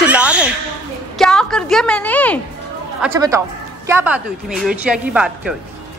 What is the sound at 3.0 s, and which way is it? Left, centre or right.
Speech, centre.